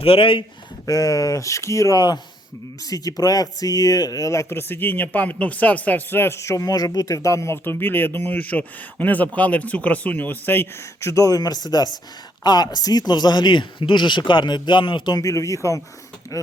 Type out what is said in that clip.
Дверей, шкіра, всі ті проекції, електросидіння, пам'ять, ну все, все, все, що може бути в даному автомобілі. Я думаю, що вони запхали в цю красуню ось цей чудовий Мерседес. А світло взагалі дуже шикарне. В даному автомобілі в'їхав.